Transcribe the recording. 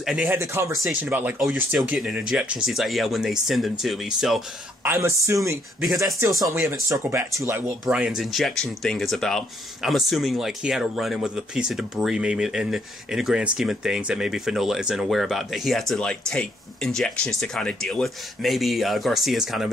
And they had the conversation about like, oh, you're still getting an injection. He's like, yeah, when they send them to me. So I'm assuming, because that's still something we haven't circled back to, like what Brian's injection thing is about. I'm assuming like he had a run-in with a piece of debris maybe in the grand scheme of things that maybe Finola isn't aware about, that he has to like take injections to kind of deal with. Maybe Garcia's kind of